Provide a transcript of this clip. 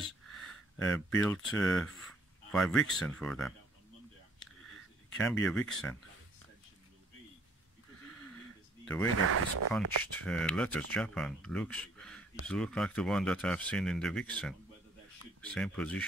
Built by Vixen for them. It can be a Vixen. The way that this punched letters Japan looks, it looks like the one that I've seen in the Vixen. Same position.